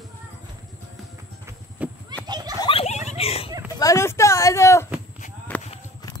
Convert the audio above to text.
Baru start tu.